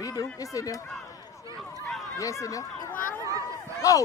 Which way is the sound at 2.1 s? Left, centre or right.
Left.